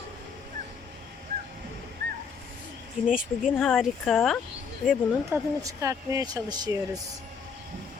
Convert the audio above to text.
Güneş bugün harika ve bunun tadını çıkartmaya çalışıyoruz.